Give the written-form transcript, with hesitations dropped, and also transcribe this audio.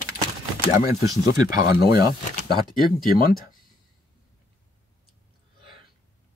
Wir haben ja inzwischen so viel Paranoia, da hat irgendjemand